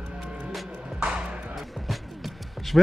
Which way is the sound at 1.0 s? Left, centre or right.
Right.